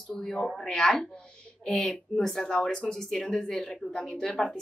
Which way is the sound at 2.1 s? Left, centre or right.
Centre.